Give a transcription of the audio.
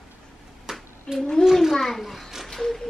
Es muy mala.